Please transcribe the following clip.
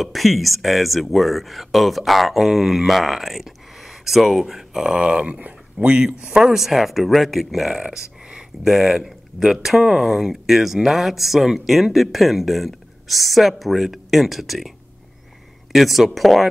Piece, as it were, of our own mind. So we first have to recognize that the tongue is not some independent, separate entity. It's a part